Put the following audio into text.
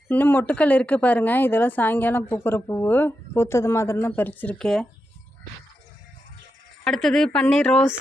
இன்னும் மொட்டுக்கள் இருக்குது பாருங்கள். இதெல்லாம் சாயங்காலம் பூக்கிற பூ, பூத்தது மாதிரி தான் பறிச்சிருக்கு. அடுத்தது பன்னீர் ரோஸ்.